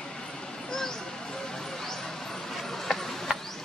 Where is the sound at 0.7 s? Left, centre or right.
Centre.